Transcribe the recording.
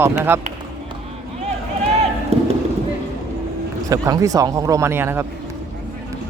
อบนะครับ เสิร์ฟครั้งที่ 2 ของโรมาเนียนะครับ